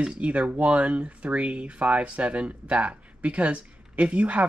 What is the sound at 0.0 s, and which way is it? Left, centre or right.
Speech, right.